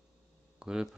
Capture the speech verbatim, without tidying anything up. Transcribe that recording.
그걸.